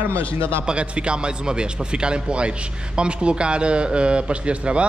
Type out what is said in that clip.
Mas ainda dá para retificar mais uma vez, para ficarem porreiros. Vamos colocar pastilhas travão.